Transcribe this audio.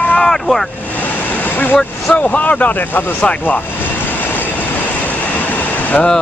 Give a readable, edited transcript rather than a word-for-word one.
Hard work! We worked so hard on it on the sidewalk.